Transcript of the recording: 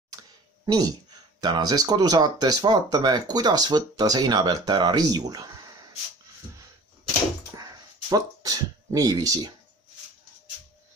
Nii, tänases kodusaates vaatame, kuidas võtta seina pealt ära riiul. Vot niiviisi.